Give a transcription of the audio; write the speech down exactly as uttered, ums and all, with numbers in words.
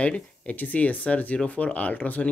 H C S R zero four ultrasonic.